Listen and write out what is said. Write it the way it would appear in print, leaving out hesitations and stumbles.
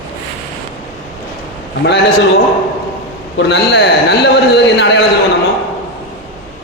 நம்மளாம் என்ன சொல்லுவோம்? ஒரு நல்லவர் என்ன அடையாளம் சொல்லுவோம் நம்ம?